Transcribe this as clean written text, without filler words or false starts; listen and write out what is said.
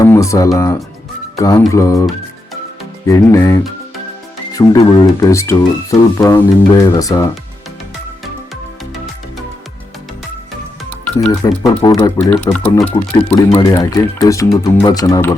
Masala, cornflour, ಎಣ್ಣೆ, ಶುಂಠಿ ಬೆಳ್ಳುಳ್ಳಿ ಪೇಸ್ಟು, ಸ್ವಲ್ಪ ನಿಂಬೆ ರಸ, ಪೆಪ್ಪರ್ ಪೌಡ್ರ್ ಹಾಕ್ಬಿಡಿ. ಪೆಪ್ಪರ್ನ ಕುಟ್ಟಿ ಪುಡಿ ಮಾಡಿ ಹಾಕಿ, ಟೇಸ್ಟ್ ಒಂದು ತುಂಬ ಚೆನ್ನಾಗಿ ಬರುತ್ತೆ.